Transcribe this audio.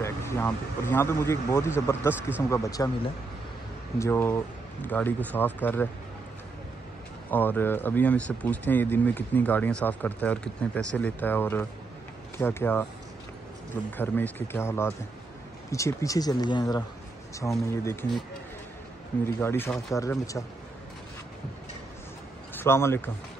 यहाँ पे। और यहाँ पे मुझे एक बहुत ही ज़बरदस्त किस्म का बच्चा मिला है जो गाड़ी को साफ़ कर रहा है। और अभी हम इससे पूछते हैं ये दिन में कितनी गाड़ियाँ साफ़ करता है और कितने पैसे लेता है और क्या क्या मतलब घर में इसके क्या हालात हैं। पीछे पीछे चले जाएं ज़रा छाँव में, ये देखेंगे मेरी गाड़ी साफ़ कर रहा है बच्चा। अस्सलाम वालेकुम।